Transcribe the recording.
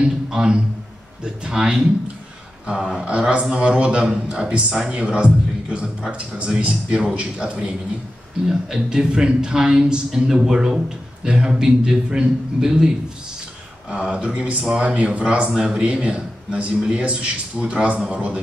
On the time. Разного рода описания в разных религиозных практиках зависит в первую очередь от времени. Yeah, at different times in the world, there have been different beliefs. Другими словами, в разное время на Земле существуют разного рода.